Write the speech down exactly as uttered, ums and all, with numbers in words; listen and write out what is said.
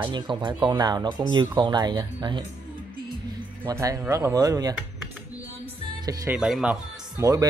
Nhưng không phải con nào nó cũng như con này nha. Đấy. Mà thấy rất là mới luôn nha. Sexy bảy màu, mỗi bên.